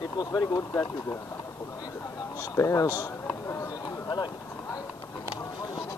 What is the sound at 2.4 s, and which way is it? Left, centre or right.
Speech, left.